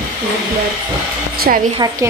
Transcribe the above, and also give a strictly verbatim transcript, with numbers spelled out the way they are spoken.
ಚಾವಿ ಹಾಕಿ.